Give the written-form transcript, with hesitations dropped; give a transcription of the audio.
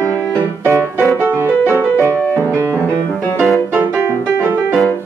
(no speech)